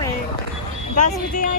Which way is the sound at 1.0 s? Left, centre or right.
Left.